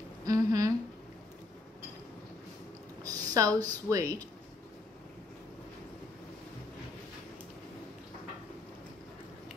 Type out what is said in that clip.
So sweet.